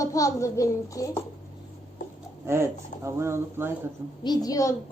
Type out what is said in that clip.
Topallı benimki. Evet, abone olup like atın. Video.